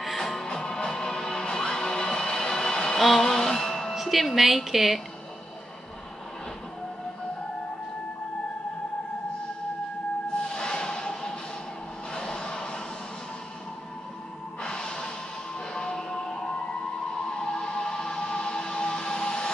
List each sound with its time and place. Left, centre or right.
0.2 s music: centre
3.9 s speech: centre
10.4 s a sound: left
14.6 s music: left